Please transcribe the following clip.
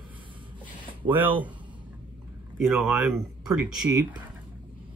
Well, you know, I'm pretty cheap.